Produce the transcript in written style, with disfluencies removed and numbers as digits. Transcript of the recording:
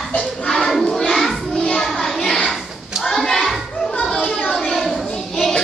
Algunas muy apañadas, otras un poquito menos.